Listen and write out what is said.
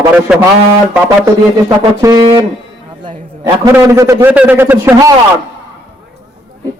আবারও সোহান বাপাতো দিয়ে চেষ্টা করছেন, এখনো নিজেদের নিয়ন্ত্রণে রেখেছেন সোহান।